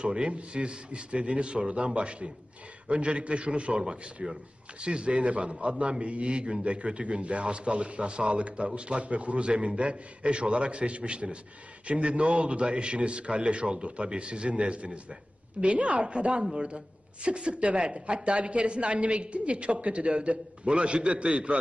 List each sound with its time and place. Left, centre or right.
0.0 s a man's voice: right